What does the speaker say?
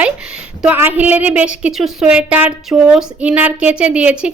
তো আহিলেরই বেশ কিছু সোয়েটার, চোস, ইনার কেচে দিয়েছি।